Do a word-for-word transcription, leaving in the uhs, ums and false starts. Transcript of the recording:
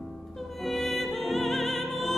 Plivemo.